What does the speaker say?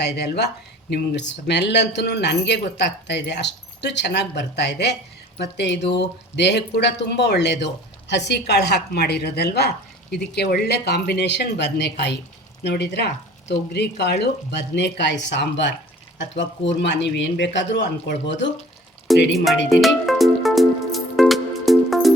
ಇದೆ ಅಲ್ವಾ? ನಿಮ್ಗೆ ಸ್ಮೆಲ್ ಅಂತೂ ನನಗೆ ಗೊತ್ತಾಗ್ತಾ ಇದೆ, ಅಷ್ಟು ಚೆನ್ನಾಗಿ ಬರ್ತಾ ಇದೆ. ಮತ್ತು ಇದು ದೇಹಕ್ಕೆ ಕೂಡ ತುಂಬ ಒಳ್ಳೆಯದು. ಹಸಿ ಕಾಳು ಹಾಕಿ ಮಾಡಿರೋದಲ್ವಾ, ಇದಕ್ಕೆ ಒಳ್ಳೆ ಕಾಂಬಿನೇಷನ್ ಬದನೆಕಾಯಿ. ನೋಡಿದ್ರಾ? ತೊಗರಿ ಕಾಳು ಬದನೆಕಾಯಿ ಸಾಂಬಾರು ಅಥವಾ ಕೂರ್ಮ, ನೀವೇನು ಬೇಕಾದರೂ ಅಂದ್ಕೊಳ್ಬೋದು. ರೆಡಿ ಮಾಡಿದ್ದೀನಿ.